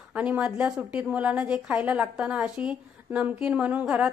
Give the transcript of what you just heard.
आणि मधल्या सुट्टीत मुलांना जे खायला लागतं ना, अशी नमकीन म्हणून घरात.